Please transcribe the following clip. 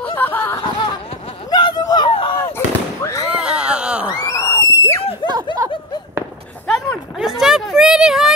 Another one! Another one! It's so pretty.